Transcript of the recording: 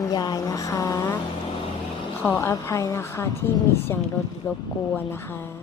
ยายนะคะ ขออภัยนะคะที่มีเสียงรถรบกวนนะคะ